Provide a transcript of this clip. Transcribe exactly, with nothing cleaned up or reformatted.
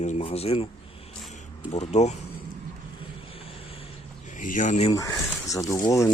З магазину Бордо. Я ним задоволений.